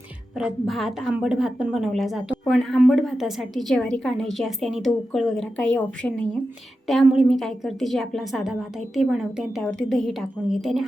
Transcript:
परत भात, आंबट भात पण बनवला जातो, पण आंबट भातासाठी ज्वारी काढायची असते आणि तो उकळ वगैरे काही ऑप्शन नाही आहे. त्यामुळे मी काय करते, जे आपला साधा भात आहे ते बनवते आणि त्यावरती दही टाकून घेते आणि.